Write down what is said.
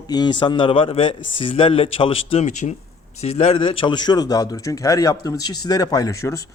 İyi insanlar var ve sizlerle çalıştığım için, sizler de çalışıyoruz daha doğrusu. Çünkü her yaptığımız işi sizlere paylaşıyoruz.